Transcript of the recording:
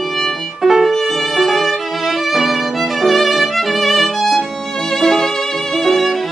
(no speech)